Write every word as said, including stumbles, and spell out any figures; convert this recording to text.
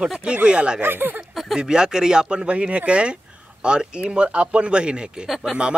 छोटकी गुया लगे दिव्या करी अपन बहिन है के और ई मोर अपन बहिन है के मोर मामा।